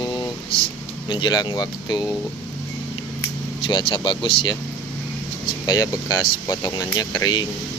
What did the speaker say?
Menjelang waktu cuaca bagus ya, supaya bekas potongannya kering.